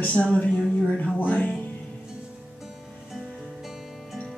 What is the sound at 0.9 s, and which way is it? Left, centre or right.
Music, left.